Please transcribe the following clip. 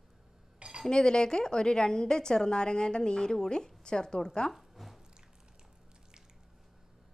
ഇനി ഇതിലേക്ക് ഒരു 2 ചെറുനാരങ്ങേന്റെ നീര് കൂടി ചേർത്ത് കൊടുക്കാം.